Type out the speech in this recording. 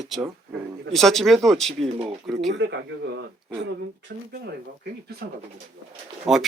했죠. 이삿짐 해도 집이 뭐 그렇게. 원래 가격은 1,500, 1,600만 원인가? 굉장히 비싼 가격이라요. 아,